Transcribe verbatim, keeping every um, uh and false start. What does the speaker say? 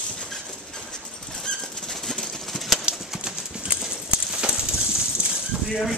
See, every